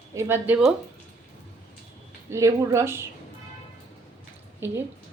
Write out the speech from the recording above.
এবার দেব লেবুর রস, এই যে।